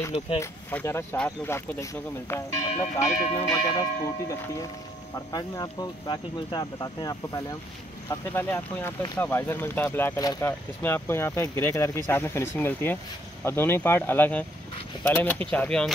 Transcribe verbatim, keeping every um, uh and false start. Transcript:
Look है, बहुत ज़्यादा शार्प लुक आपको देखने को मिलता है। मतलब गाड़ी देखने में बहुत ज़्यादा स्पोर्टी लगती है। और फ्रंट में आपको क्या कुछ मिलता है आप बताते हैं आपको। पहले हम सबसे पहले आपको यहाँ पे इसका वाइज़र मिलता है ब्लैक कलर का, इसमें आपको यहाँ पे ग्रे कलर की साथ में फिनिशिंग मिलती है और दोनों ही पार्ट अलग हैं। तो पहले मैं इसकी चाबी ऑन।